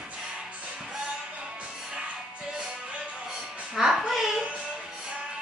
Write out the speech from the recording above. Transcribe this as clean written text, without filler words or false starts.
Halfway.